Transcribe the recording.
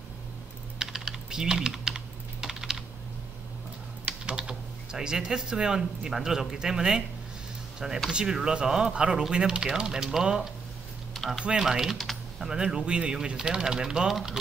BBB 넣고, 자, 이제 테스트 회원이 만들어졌기 때문에 저는 F11 눌러서 바로 로그인 해볼게요. 멤버 whoami 하면은 로그인을 이용해 주세요. 자, 멤버.